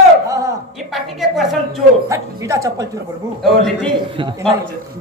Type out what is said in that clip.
ହଁ, ହଁ। ଇ ପାର୍ଟିକେ କହେସନ୍ ଚୋର। ହଟ୍, ଇଟା ଚପଲ ଚୋର ବୋଲବୁ। ଓ, ଲିଟି।